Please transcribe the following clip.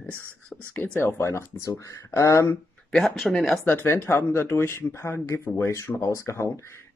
Es geht sehr auf Weihnachten zu. Wir hatten schon den ersten Advent, haben dadurch ein paar Giveaways schon rausgehauen.